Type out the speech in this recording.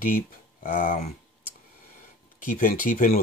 Deep key pin, T-pin with